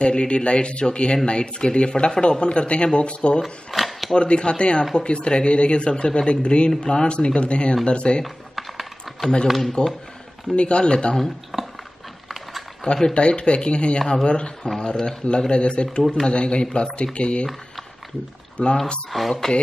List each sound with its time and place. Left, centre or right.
0.0 s speech: left
3.7 s a sound: centre
4.1 s speech: left
8.5 s a sound: centre
9.5 s speech: centre
10.5 s speech: left
11.5 s dog: centre
12.3 s a sound: centre
12.8 s speech: left
18.6 s speech: left
19.0 s speech: centre